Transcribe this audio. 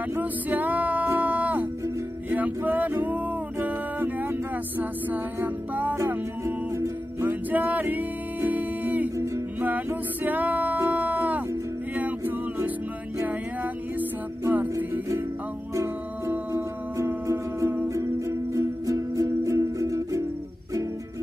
Manusia yang penuh dengan rasa sayang padamu, menjadi manusia yang tulus menyayangi seperti Allah.